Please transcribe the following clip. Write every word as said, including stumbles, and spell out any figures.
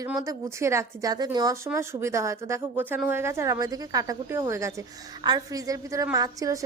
মধ্যে গুছিয়ে রাখছি যাতে নেওয়ার সময় সুবিধা হয়। তো দেখো গোছানো হয়ে গেছে, আর আমার এদিকে কাটাকুটিও হয়ে গেছে। আর ফ্রিজের ভিতরে মাছ ছিল।